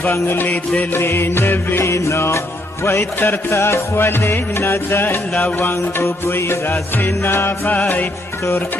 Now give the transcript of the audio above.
لونګ لیدلې نه وینو، وای تر تا خولې نه د لونګو بوی راځي نه وای تور.